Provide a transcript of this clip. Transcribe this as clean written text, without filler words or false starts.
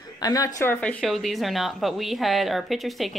I'm not sure if I showed these or not, but we had our pictures taken.